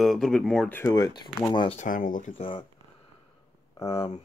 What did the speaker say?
A little bit more to it. One last time, we'll look at that.